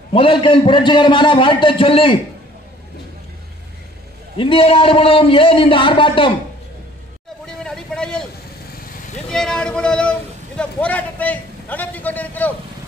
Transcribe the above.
முதற்கண் புரட்சிகரமான வாழ்த்தை சொல்லி இந்திய நாடு முழுவதும் ஏன் இந்த ஆர்ப்பாட்டம்? முடிவின் அடிப்படையில் இந்திய நாடு முழுவதும் இந்த போராட்டத்தை நடத்தி கொண்டிருக்கிறோம்.